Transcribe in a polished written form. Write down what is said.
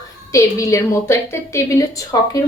টেবিলের মতো, একটা টেবিলের ছকের।